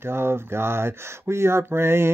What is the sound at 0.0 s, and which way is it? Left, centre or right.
Speech, right.